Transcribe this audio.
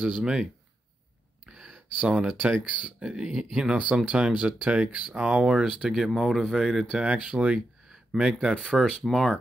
As me. So, and it takes, you know, sometimes it takes hours to get motivated to actually make that first mark.